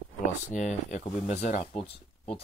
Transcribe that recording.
Vlastně jakoby mezera pod.